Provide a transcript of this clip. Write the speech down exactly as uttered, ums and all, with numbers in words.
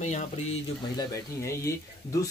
यहाँ पर ये जो महिला बैठी हैं ये दूसरी।